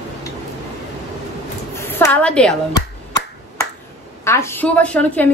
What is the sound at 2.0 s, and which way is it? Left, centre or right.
Speech, centre.